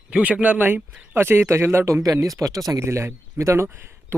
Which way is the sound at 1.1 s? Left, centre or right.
Right.